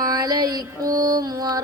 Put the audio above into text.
Assalamualaikum.